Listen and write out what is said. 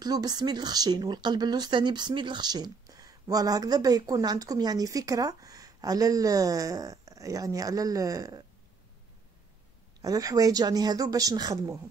بالسميد الخشين، والقلب اللوز ثاني بالسميد الخشين. Voilà، هكذا بيكون عندكم يعني فكرة على الحوايج يعني هذو باش نخدموهم.